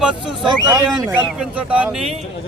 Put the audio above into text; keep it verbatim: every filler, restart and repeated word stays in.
Bus సౌకర్యాన్ని కల్పించడాన్ని.